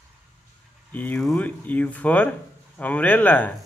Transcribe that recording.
U, U for umbrella.